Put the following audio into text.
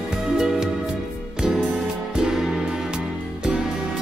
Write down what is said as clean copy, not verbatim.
(no speech)